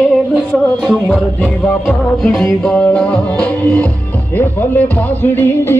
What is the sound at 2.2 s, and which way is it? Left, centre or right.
Music, centre.